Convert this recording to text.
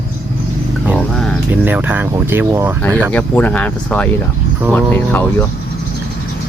เขามา เป็นแนวทางของเจวอนะครับ อันนี้ดอกจะปูนอาหารไปซอยอีดอก โอ้ หมดเป็นเขาอยู่